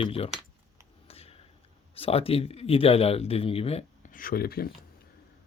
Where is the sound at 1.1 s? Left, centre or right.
Left.